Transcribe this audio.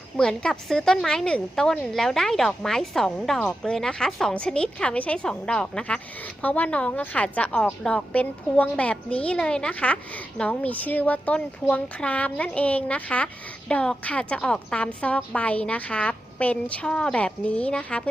เหมือนกับซื้อต้นไม้1ต้นแล้วได้ดอกไม้2ดอกเลยนะคะ2ชนิดค่ะไม่ใช่2ดอกนะคะ เพราะว่าน้องอะค่ะจะออกดอกเป็นพวงแบบนี้เลยนะคะ น้องมีชื่อว่าต้นพวงครามนั่นเองนะคะ ดอกค่ะจะออกตามซอกใบนะคะ เป็นช่อแบบนี้นะคะ